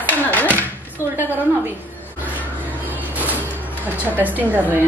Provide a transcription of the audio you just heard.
इसको उल्टा करो ना अभी। अच्छा टेस्टिंग कर रहे हैं।